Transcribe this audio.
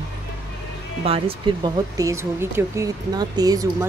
बारिश फिर बहुत तेज़ होगी क्योंकि इतना तेज़ उमस।